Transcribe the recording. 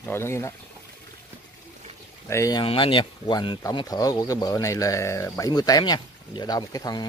Rồi đứng yên đó. Đây mấy anh em, hoành tổng thở của cái bựa này là 78 nha. Giờ đo một cái thân.